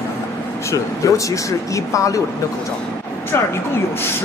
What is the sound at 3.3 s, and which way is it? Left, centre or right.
Speech, left.